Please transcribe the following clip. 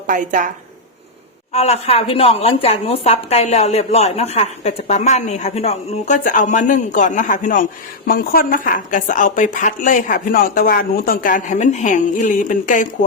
ไปจ้า เอาละค่ะพี่น้องหลังจากหนูซับไก่แล้วเรียบร้อยเนาะค่ะก็จะประมาณนี้ค่ะพี่น้องหนูก็จะเอามานึ่งก่อนนะคะ พี่น้องบางคนนะคะก็จะเอาไปพัดเลยค่ะ พี่น้องแต่ว่าหนูต้องการให้มันแห้งอีหลีเป็นไก่ขัว